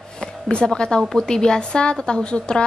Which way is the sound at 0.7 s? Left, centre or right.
Left.